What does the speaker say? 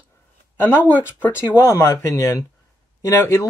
And that works pretty well in my opinion. You know, it